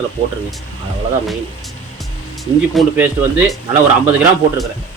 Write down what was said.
போட்டுருங்க, அவ்வளோதான் மெயின். இஞ்சி பூண்டு பேஸ்ட் வந்து நல்லா ஒரு 50 கிராம் போட்டிருக்கிறேன்.